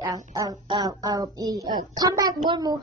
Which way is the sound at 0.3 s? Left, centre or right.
Centre.